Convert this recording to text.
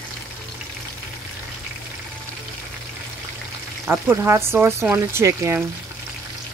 I put hot sauce on the chicken.